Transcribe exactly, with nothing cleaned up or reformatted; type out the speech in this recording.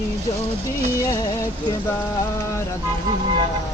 যদি একবার আল্লাহ।